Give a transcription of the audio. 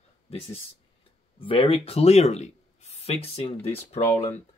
This is very clearly fixing this problem.